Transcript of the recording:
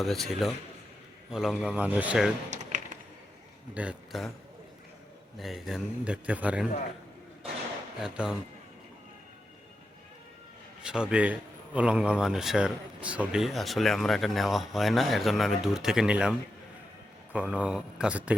ছিল উলঙ্গ মানুষের দেহটা। এই দেখতে পারেন, একদম সবই উলঙ্গ মানুষের ছবি। আসলে আমরা এটা নেওয়া হয় না, এর জন্য আমি দূর থেকে নিলাম, কোনো কাছের থেকে।